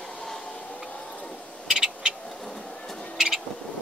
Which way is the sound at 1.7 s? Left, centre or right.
Centre.